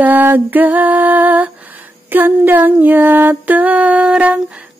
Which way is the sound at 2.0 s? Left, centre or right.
Right.